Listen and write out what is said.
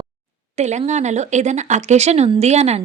తెలంగాణలో ఏదైనా అకేషన్ ఉంది అని.